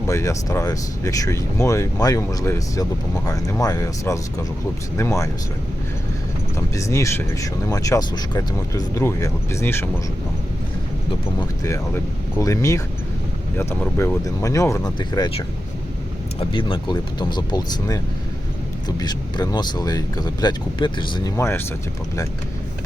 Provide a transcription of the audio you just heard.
Я стараюсь, якщо маю можливість, я допомагаю. Не маю, я сразу скажу: "Хлопці, не маю сьогодні. Там пізніше, якщо нема часу, шукайте хтось другий, але пізніше можу там допомогти". Але коли міг, я там робив один маневр на тих речах. Обидно, коли потім за полціни тобі ж приносили і казали: "Блядь, купи, ти ж займаєшся, типу, блядь".